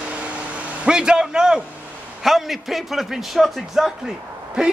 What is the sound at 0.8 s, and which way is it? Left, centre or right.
A man's voice, centre.